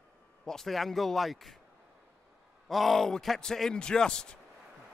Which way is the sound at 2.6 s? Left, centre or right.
Centre.